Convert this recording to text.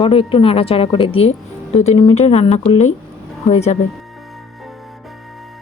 আবারও একটু নাড়াচাড়া করে দিয়ে 2-3 মিনিটের রান্না করলেই হয়ে যাবে।